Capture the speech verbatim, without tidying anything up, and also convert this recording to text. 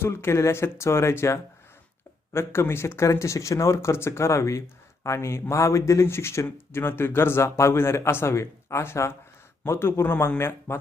वसूल केलेल्या शेतसवऱ्याच्या रक्कम ही शेतकऱ्यांच्या शिक्षणावर खर्च करावी आणि महाविद्यालयीन शिक्षण जीवनातील गरजा भागविणारे असावे, अशा महत्त्वपूर्ण मागण्या.